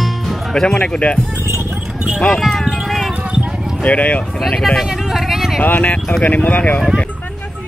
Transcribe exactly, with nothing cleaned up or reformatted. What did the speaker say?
Besok mau naik kuda? Mau? Ya udah yuk, kita naik kuda yuk. Tanya dulu harganya deh. Oh, naik harganya murah ya, oke.